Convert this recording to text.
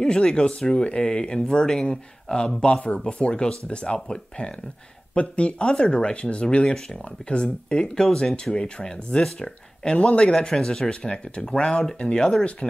Usually it goes through a inverting buffer before it goes to this output pin. But the other direction is the really interesting one because it goes into a transistor. And one leg of that transistor is connected to ground and the other is connected